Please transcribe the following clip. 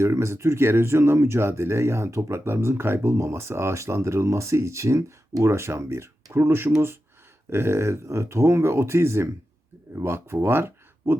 Mesela Türkiye Erozyonla Mücadele, yani topraklarımızın kaybolmaması, ağaçlandırılması için uğraşan bir kuruluşumuz. Tohum ve Otizm Vakfı var. Bu